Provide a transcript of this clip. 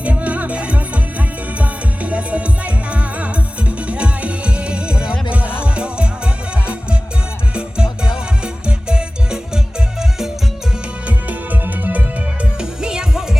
มาเราสำคัญกว่าอย่าสนสายตาใคร มียังคง